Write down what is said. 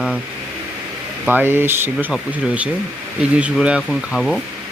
পায়েস, সেগুলো সব কিছু রয়েছে। এই জিনিসগুলো এখন খাবো।